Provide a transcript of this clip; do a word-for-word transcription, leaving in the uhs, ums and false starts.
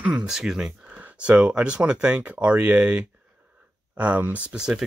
Excuse me. So I just want to thank R E A, um, specifically.